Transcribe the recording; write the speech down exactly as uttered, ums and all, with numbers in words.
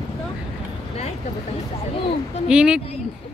Init.